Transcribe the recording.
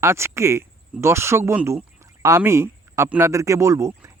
আজকে দর্শক বন্ধু, আমি আপনাদেরকে বলবো।